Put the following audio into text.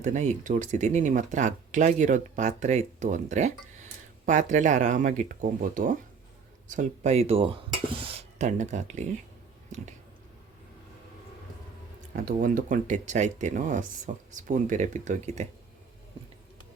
ಅದನ್ನು ಈಗ ಜೋಡಿಸಿದ್ದೀನಿ. ನಿಮ್ಮ ಹತ್ರ ಅಗ್ಲಾಗಿರೋದು ಪಾತ್ರೆ ಇತ್ತು ಅಂದರೆ ಪಾತ್ರೆಲ್ಲ ಆರಾಮಾಗಿ ಇಟ್ಕೊಬೋದು. ಸ್ವಲ್ಪ ಇದು ತಣ್ಣಗಾಗಲಿ ನೋಡಿ. ಅದು ಒಂದಕ್ಕೊಂದು ಟಚ್ ಆಯ್ತೇನೋ, ಸ್ಪೂನ್ ಬೇರೆ ಬಿದ್ದೋಗಿದೆ.